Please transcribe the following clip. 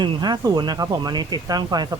150 นะครับผมอันนี้ติดตั้งไฟส